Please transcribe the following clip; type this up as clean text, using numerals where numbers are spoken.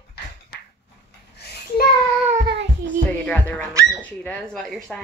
Slide. So you'd rather run like a cheetah is what you're saying?